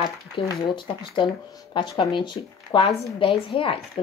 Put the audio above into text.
Porque os outros tá custando praticamente quase 10 reais.